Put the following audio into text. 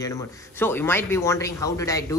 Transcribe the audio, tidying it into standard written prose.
Gentlemen. So you might be wondering, how did I do